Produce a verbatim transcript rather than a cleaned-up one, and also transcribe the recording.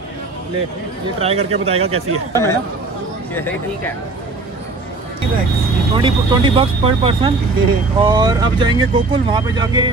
ले ये ट्राई करके बताएगा कैसी है। ठीक है। Twenty twenty bucks per person. और अब जाएंगे गोकुल, वहाँ पे जाके।